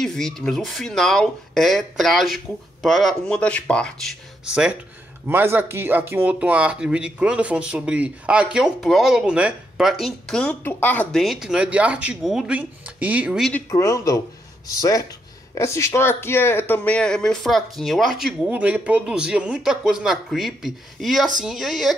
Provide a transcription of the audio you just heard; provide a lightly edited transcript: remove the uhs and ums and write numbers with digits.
Vítimas. O final é trágico para uma das partes, certo? Mas aqui um outro arte de Reed Crandall falando sobre... Ah, aqui é um prólogo, né? Para Encanto Ardente, né? De Art Goodwin e Reed Crandall, certo? Essa história aqui também é meio fraquinha. O Art Goodwin, ele produzia muita coisa na Creep e assim, e aí é